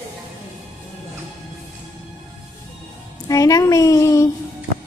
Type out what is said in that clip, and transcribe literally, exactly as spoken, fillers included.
Hi, Nang May.